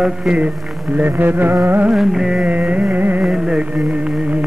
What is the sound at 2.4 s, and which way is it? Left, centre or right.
Carnatic music, right.